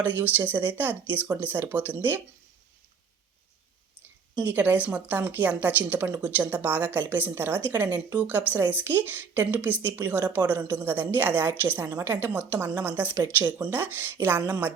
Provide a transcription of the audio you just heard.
Use చేసేదైతే అది తీసుకోండి, సరిపోతుంది. ఇక్కడ రైస్ మొత్తానికి అంతా చింతపండు గుజ్జు అంతా బాగా కలిపేసిన తర్వాత ఇక్కడ నేను 2 కప్స్ రైస్కి 10 రూపీస్ది పులిహోర పౌడర్ ఉంటుంది కదండి, అది యాడ్ చేశాను అనమాట. అంటే మొత్తం అన్నం అంతా స్ప్రెడ్ చేయకుండా ఇలా అన్నం.